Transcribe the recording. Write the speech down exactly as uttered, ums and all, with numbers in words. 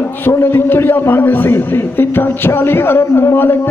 सोने दी चिड़िया बन सी। इत्थां छियाली अरब ममालिक।